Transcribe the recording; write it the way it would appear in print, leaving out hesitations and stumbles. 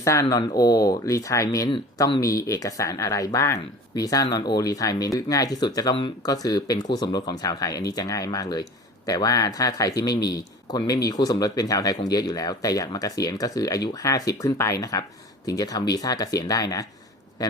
ซ่า non O retirement ต้องมีเอกสารอะไรบ้างวีซ่า non O retirement ง่ายที่สุดจะต้องก็คือเป็นคู่สมรสของชาวไทย อันนี้จะง่ายมากเลย แต่ว่าถ้าใครที่ไม่มีคนไม่มีคู่สมรสเป็นชาวไทยคงเยอะอยู่แล้ว แต่อยากมาเกษียณก็คืออายุ 50 ขึ้นไปนะครับ ถึงจะทำวีซ่าเกษียณได้นะ